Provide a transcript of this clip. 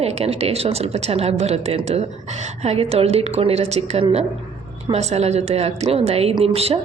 ಯಾಕೆಂದರೆ ಟೇಸ್ಟ್ ಒಂದು ಸ್ವಲ್ಪ ಚೆನ್ನಾಗಿ ಬರುತ್ತೆ ಅಂತ. ಹಾಗೆ ತೊಳೆದಿಟ್ಕೊಂಡಿರೋ ಚಿಕನ್ನ ಮಸಾಲ ಜೊತೆ ಹಾಕ್ತೀನಿ. ಒಂದು 5 ನಿಮಿಷ.